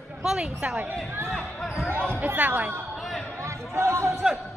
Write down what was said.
Holly, it's that way. It's that way.